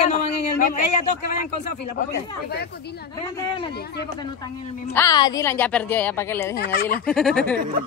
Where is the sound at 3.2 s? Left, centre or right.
Centre.